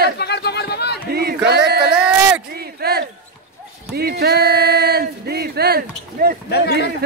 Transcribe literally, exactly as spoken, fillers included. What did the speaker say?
Collect collect. Defence defence defence.